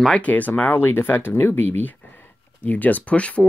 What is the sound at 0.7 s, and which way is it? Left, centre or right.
Speech, left.